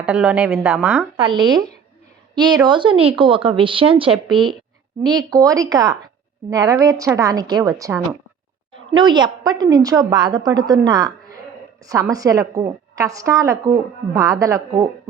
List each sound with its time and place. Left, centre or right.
0.0 s a woman's voice: centre
1.1 s a woman's voice: centre